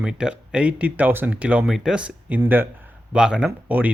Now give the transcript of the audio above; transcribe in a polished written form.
80,000 kilometres இந்த வாகனம் ஓடி.